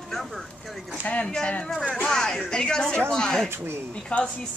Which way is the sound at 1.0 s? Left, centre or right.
Left.